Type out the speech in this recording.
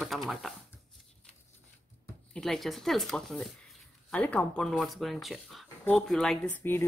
అన్నమాట. ఇట్లా ఇచ్చేస్తే తెలిసిపోతుంది. అది కాంపౌండ్ వర్డ్స్ గురించి. Hope you like this video.